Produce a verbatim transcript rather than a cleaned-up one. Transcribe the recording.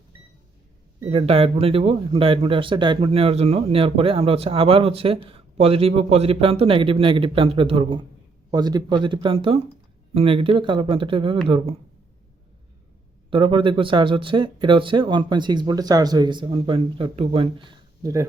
এটা ডায়োড মোডে নেবো। এখন ডায়োড মোডে আসছে। ডায়োড মোডে নেওয়ার জন্য নেওয়ার পরে আমরা হচ্ছে আবার হচ্ছে পজিটিভ ও পজিটিভ প্রান্ত, নেগেটিভ নেগেটিভ প্রান্তটা ধরবো। পজিটিভ পজিটিভ প্রান্ত এবং নেগেটিভ কালো প্রান্তটা এভাবে ধরবো। ধরার পরে দেখবো চার্জ হচ্ছে। এটা হচ্ছে one point six ভোল্টে চার্জ হয়ে গেছে, one point two point যেটা।